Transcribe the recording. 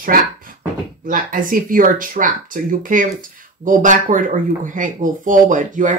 Trap, like as if you're trapped. You can't go backward or you can't go forward. You are